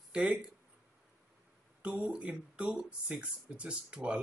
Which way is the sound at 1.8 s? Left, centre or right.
Right.